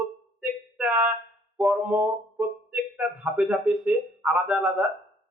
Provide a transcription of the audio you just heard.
প্রত্যেকটা কর্ম প্রত্যেকটা ধাপে ধাপে সে আলাদা আলাদা।